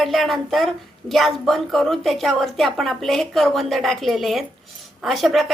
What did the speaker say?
पडल्यानंतर गॅस बंद करून त्याच्यावरती आपण आपले हे करवंद टाकलेले आहेत. अशा प्रकारे.